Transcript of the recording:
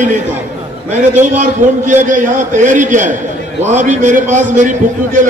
नहीं था। मैंने 2 बार फोन किया कि यहाँ तैयारी क्या है, वहां भी मेरे पास मेरी फुफ्फू के।